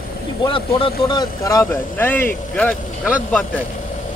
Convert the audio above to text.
कि बोला थोड़ा थोड़ा खराब है, नहीं, गलत बात है।